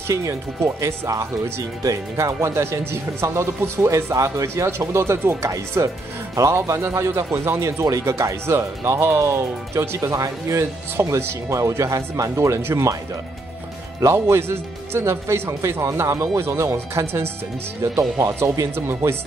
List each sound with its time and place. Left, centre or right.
0.1 s speech: right
4.6 s speech: right
5.8 s speech: right
10.6 s speech: right
14.0 s speech: right